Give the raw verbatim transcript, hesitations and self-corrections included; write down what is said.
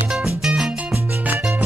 (no speech)